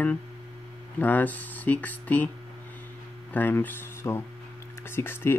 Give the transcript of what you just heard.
Plus 60 times, so 60.